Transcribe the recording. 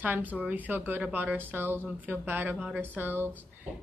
Times where we feel good about ourselves and feel bad about ourselves.